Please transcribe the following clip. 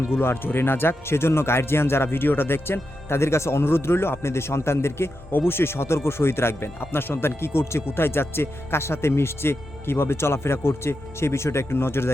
গুলো আর ঝরে না যাক, সেজন্য গার্জিয়ান যারা ভিডিওটা দেখছেন তাদের কাছে অনুরোধ রইল, আপনাদের সন্তানদেরকে অবশ্যই সতর্ক সহিত রাখবেন। আপনার সন্তান কি করছে, কোথায় যাচ্ছে, কার সাথে মিশছে, কিভাবে চলাফেরা করছে, সেই বিষয়টা একটু নজর।